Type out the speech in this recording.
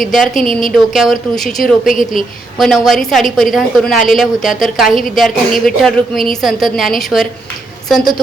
विद्यार्थिनींनी डोक्यावर तुळशीची रोपे घेतली व नऊवारी साडी परिधान करून आलेल्या होत्या. तर काही विद्यार्थ्यांनी विठ्ठल रुक्मिणी, संत ज्ञानेश्वर, संत.